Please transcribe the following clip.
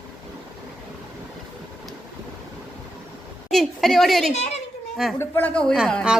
ഹരി, ഓടി ഓടി. ഉടുപ്പുകളൊക്കെ ഊരി കളഞ്ഞു.